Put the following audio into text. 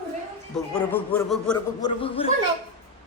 बघ बरं, बघ बरं, बघ बरं, बघ बरं, बघ बरं. कोण आहे?